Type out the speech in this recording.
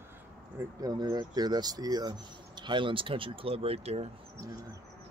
Right down there, right there, that's the Highlands Country Club right there. Yeah.